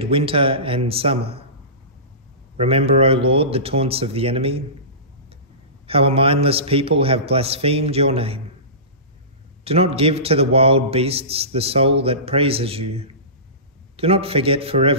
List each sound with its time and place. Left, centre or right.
0.0 s speech: centre
2.6 s a man's voice: centre
5.9 s a man's voice: centre
9.7 s a man's voice: centre